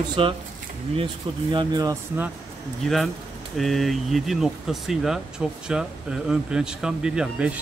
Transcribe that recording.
Bursa UNESCO Dünya Mirası'na giren 7 noktasıyla çokça ön plana çıkan bir yer. 5